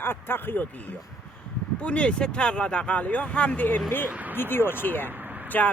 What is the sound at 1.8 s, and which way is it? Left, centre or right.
Speech, left.